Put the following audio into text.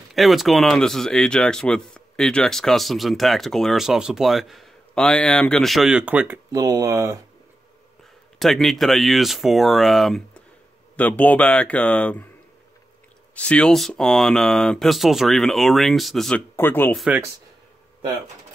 Hey, what's going on? This is Ajax with Ajax Customs and Tactical Airsoft Supply. I am going to show you a quick little technique that I use for the blowback seals on pistols or even O-rings. This is a quick little fix that